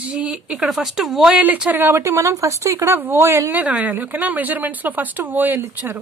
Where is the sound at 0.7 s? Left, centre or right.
Centre.